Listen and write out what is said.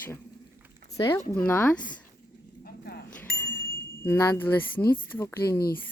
Це у нас надлесництво.